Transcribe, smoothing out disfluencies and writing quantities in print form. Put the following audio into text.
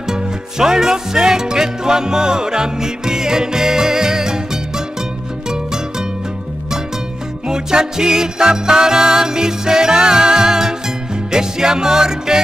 Solo sé que tu amor a mí viene. Muchachita, para mí serás ese amor que